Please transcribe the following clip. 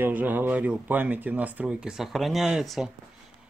Я уже говорил, память и настройки сохраняются.